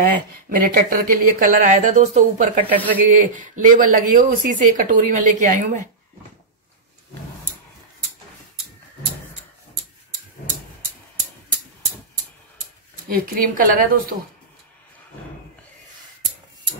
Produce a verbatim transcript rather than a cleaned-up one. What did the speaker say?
है। मेरे टट्टर के लिए कलर आया था दोस्तों, ऊपर का टट्टर के लेबल लगी हो, उसी से कटोरी में लेके आई हूं मैं। ये क्रीम कलर है दोस्तों।